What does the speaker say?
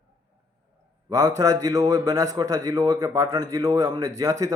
વાવ-થરાદ જિલ્લો હોય, બનાસકાંઠા જિલ્લો હોય કે પાટણ જિલ્લો હોય, અમને જ્યાંથી.